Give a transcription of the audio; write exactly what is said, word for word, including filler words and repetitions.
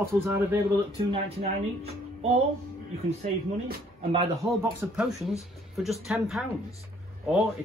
Bottles are available at two ninety-nine each, or you can save money and buy the whole box of potions for just ten pounds. Or if